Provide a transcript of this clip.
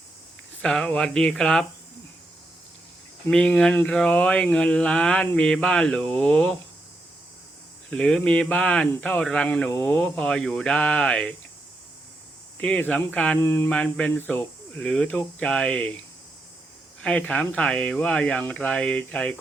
สวัสดีครับ มีเงินร้อยเงินล้านมีบ้านหรู หรือมีบ้านเท่ารังหนูพออยู่ได้ ที่สำคัญมันเป็นสุขหรือทุกข์ใจ ให้ถามไถ่ว่าอย่างไรใจ